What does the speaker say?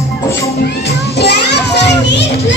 Claps, I mean.